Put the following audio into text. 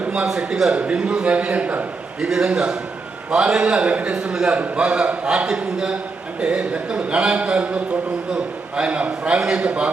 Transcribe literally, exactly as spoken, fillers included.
కుమార్ శెట్టి గారు, రింగులు రవి అంటారు. ఈ విధంగా పారెల్ల వెంకటేశ్వర్లు గారు బాగా ఆర్థికంగా, అంటే లెక్కలు గణాంకాల్లో చూడటంలో ఆయన ప్రావీణ్యత బాగా.